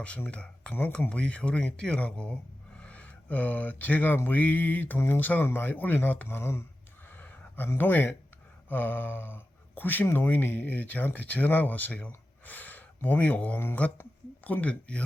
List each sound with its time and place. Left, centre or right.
0.3 s speech: centre
0.7 s speech: left
1.1 s speech: centre; by 6.7 s left
7.2 s a sound: left
7.8 s speech: left